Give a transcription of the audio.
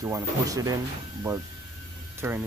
You want to push it in, but turn